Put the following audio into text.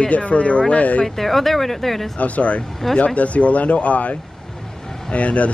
We get further away. We're not quite there. Oh, there it is. Oh, sorry. No, yep, that's the Orlando Eye. And the